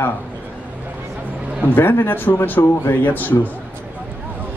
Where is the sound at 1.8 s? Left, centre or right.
Left.